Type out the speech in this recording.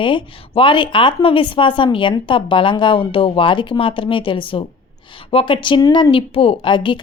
వారి ఆత్మవిశ్వాసం ఎంత బలంగా ఉందో వారికి మాత్రమే తెలుసు. ఒక చిన్న నిప్పు అగ్గి.